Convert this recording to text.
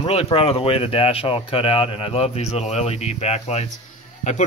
I'm really proud of the way the dash all cut out, and I love these little LED backlights. I put